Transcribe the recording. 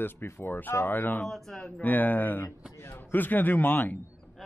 This before, so I don't. Well, it's a normal thing, you know. Who's going to do mine?